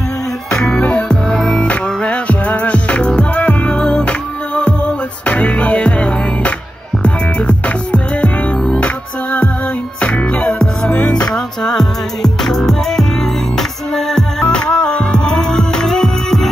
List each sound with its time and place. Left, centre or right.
0.5 s music: centre
1.0 s music: centre
1.7 s music: left
5.2 s music: left